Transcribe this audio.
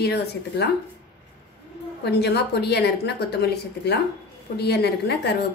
ஜீரகம் சேர்த்துக்கலாம். கொஞ்சமாக பொடியாக நறுக்குனா கொத்தமல்லி சேர்த்துக்கலாம். பொடியாக நறுக்குனா கருவேப்பிலை.